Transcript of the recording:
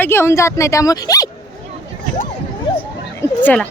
घेऊन जात नाही, त्यामुळे ई! चला.